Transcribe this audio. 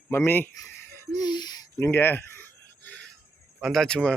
Mummy, நீங்கள் வந்தாச்சு.